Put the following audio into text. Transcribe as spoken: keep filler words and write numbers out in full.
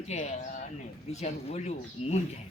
કે અને બિચારું ઓલું મૂંઝાય.